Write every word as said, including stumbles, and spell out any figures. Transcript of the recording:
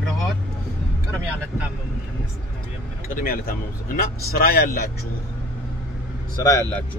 ነግረኸዋል። ቅድሚያ ለታመሙት እንስጥ ነው የሚለው። ቅድሚያ ለታመሙት እና ስራ ያላችሁ ስራ ያላችሁ።